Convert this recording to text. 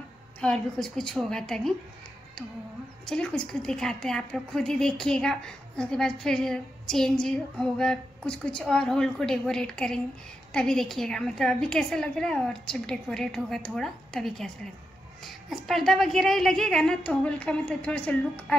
और भी कुछ कुछ होगा तभी। तो चलिए कुछ कुछ दिखाते हैं, आप लोग खुद ही देखिएगा। उसके बाद फिर चेंज होगा कुछ कुछ और हॉल को डेकोरेट करेंगे तभी देखिएगा, मतलब अभी कैसा लग रहा है और जब डेकोरेट होगा थोड़ा तभी कैसा लगेगा। बस पर्दा वगैरह ही लगेगा ना तो हॉल का मतलब थोड़ा सा लुक।